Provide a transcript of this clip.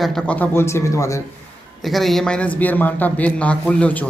একটা কথা বলছি আমি তোমাদের, এখানে এ মাইনাস বি এর মানটা বের না করলেও চলবে।